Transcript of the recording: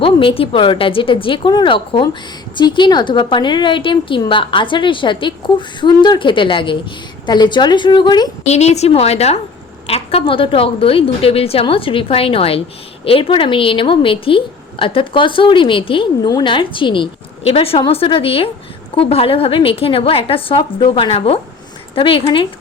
মেথি পরোটা, যেটা যে কোনো রকম চিকেন অথবা পনিরের আইটেম কিংবা আচারের সাথে খুব সুন্দর খেতে লাগে। তাহলে চলো শুরু করি। নিয়ে নিয়েছি ময়দা, 1 কাপ মতো টক দই, 2 টেবিল চামচ রিফাইন অয়েল। এরপর আমি নিয়ে নেব মেথি, অর্থাৎ কসৌরি মেথি, নুন আর চিনি। এবার সমস্তটা দিয়ে খুব ভালোভাবে মেখে নেব, একটা সফট do বানাবো। তবে এখানে